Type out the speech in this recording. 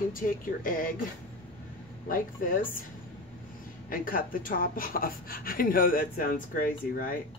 You can take your egg like this and cut the top off. I know that sounds crazy, right?